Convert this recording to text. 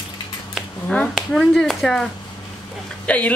முடிஞ்சிருச்சா?